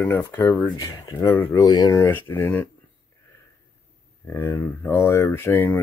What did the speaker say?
Enough coverage because I was really interested in it, and all I ever seen